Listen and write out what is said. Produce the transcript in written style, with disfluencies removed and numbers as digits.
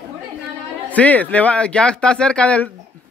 Sí, ya está cerca del...